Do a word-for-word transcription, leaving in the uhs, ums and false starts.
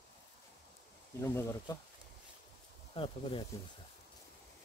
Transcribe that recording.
이놈을 걸을까? 하나 더 걸어야지, 무슨.